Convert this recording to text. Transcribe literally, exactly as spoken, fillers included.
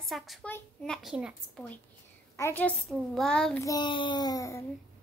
Socks Boy and that Peanuts Boy. I just love them.